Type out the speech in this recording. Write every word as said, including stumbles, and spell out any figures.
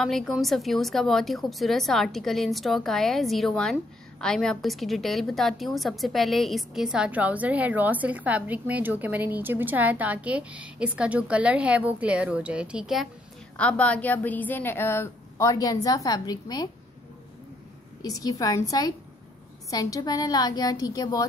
अस्सलाम सफ्यूज़ का बहुत ही खूबसूरत सा article in stock आया है ज़ीरो वन। आई मैं आपको इसकी डिटेल बताती हूँ। सबसे पहले इसके साथ ट्राउज़र है raw silk fabric में, जो कि मैंने नीचे बिछाया ताकि इसका जो कलर है वो क्लियर हो जाए, ठीक है। अब आ गया बरीज़े ऑर्गेन्जा फैब्रिक में, इसकी front side centre panel आ गया, ठीक है। बहुत।